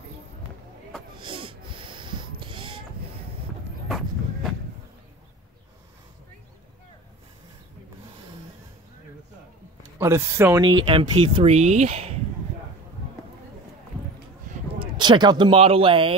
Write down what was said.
On a Sony MP3. Check out the Model A.